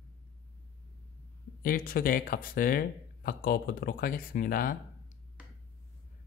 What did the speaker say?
1축의 값을 바꿔보도록 하겠습니다.